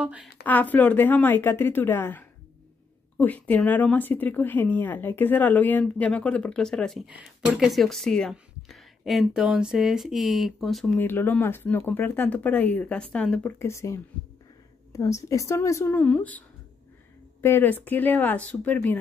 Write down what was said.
A flor de Jamaica triturada. Uy, tiene un aroma cítrico genial. Hay que cerrarlo bien. Ya me acordé por qué lo cerré así. Porque se oxida. Entonces, y consumirlo lo más, no comprar tanto para ir gastando porque se... Entonces, esto no es un hummus, pero es que le va súper bien.